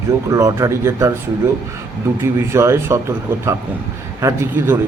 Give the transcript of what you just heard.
Lottery জেতার সুযোগ, দুটি বিষয়ে সতর্ক থাকুন। হ্যাঁ, ঠিকই ধরে।